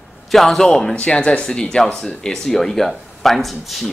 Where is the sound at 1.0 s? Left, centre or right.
Left.